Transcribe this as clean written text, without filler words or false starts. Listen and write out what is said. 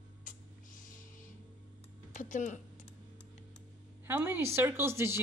Put them. How many circles did you